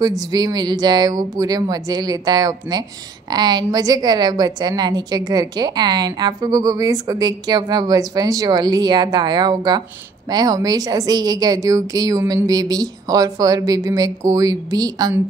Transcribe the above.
कुछ भी मिल जाए वो पूरे मज़े लेता है अपने, एंड मज़े कर रहा है बच्चा नानी के घर के। एंड आप लोगों को भी इसको देख के अपना बचपन श्योरली याद आया होगा। मैं हमेशा से ये कहती हूँ कि ह्यूमन बेबी और फर बेबी में कोई भी अंतर।